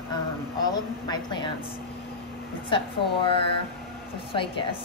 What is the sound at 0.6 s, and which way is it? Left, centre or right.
Speech, centre.